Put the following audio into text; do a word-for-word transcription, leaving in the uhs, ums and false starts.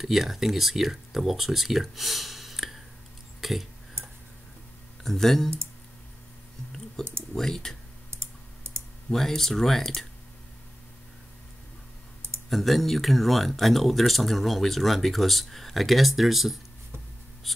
Yeah, I think it's here. The voxel is here. Okay, and then wait, why is red? And then you can run. I know there's something wrong with run because I guess there's.